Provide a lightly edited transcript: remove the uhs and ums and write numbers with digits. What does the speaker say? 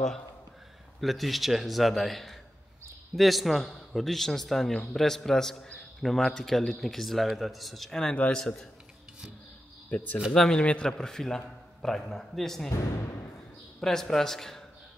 Platišče zadaj desno, v odličnem stanju, brez prask, pnevmatika, letnik izdelave 2021, 5,2 mm profila, prag na desni, brez prask.